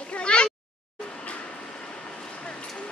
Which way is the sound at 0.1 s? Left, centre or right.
Left.